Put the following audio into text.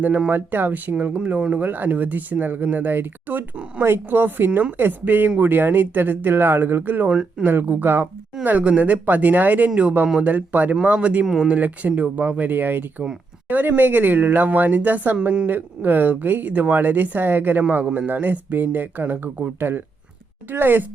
തന്നെ മറ്റാവശ്യങ്ങൾക്കും ലോണുകൾ അനുവദിച്ച് നൽകുന്നതായിരിക്കും. മുത്തൂറ്റ് മൈക്രോഫിനും SBIയും കൂടിയാണ് ഇത്തരത്തിലുള്ള ആളുകൾക്ക് ലോൺ നൽകുക. നൽകുന്നത് 10,000 രൂപ മുതൽ പരമാവധി 3 ലക്ഷം രൂപ വരെയായിരിക്കും. മലയോര മേഖലയിലുള്ള വനിതാ സംരംഭകർക്ക് ഇത് വളരെ സഹായകരമാകുമെന്നാണ് SBIന്റെ കണക്ക് കൂട്ടൽ. മറ്റുള്ള